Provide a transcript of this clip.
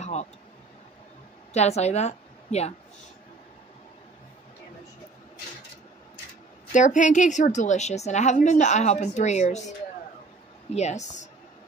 IHOP. Did I tell you that? Yeah. Their pancakes are delicious, and I haven't been to IHOP in 3 years. Yes.